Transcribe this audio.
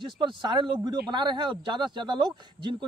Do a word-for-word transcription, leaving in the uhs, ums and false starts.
जिस पर सारे लोग वीडियो बना रहे हैं और ज़्यादा से ज़्यादा लोग जिनको।